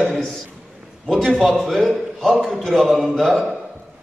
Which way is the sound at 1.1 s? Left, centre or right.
Centre.